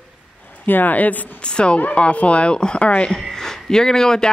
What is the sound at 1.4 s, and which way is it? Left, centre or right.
A woman's voice, centre.